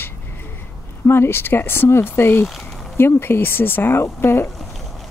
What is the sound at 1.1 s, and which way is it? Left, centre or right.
Speech, left.